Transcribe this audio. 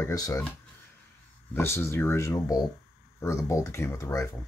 Like I said, this is the original bolt, or the bolt that came with the rifle.